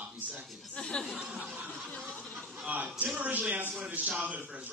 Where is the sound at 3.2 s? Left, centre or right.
Right.